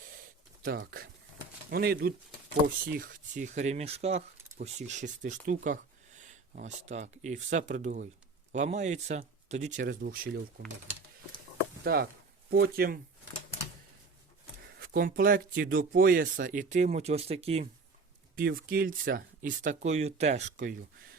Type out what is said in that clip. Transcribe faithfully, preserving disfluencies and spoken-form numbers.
Так. Вони йдуть по всіх цих ремішках, по всіх шести штуках. Ось так. І все придугой. Ламається, тоді через двохщільовку можна. Так, потім в комплекті до пояса ітимуть ось такі півкільця із такою тежкою.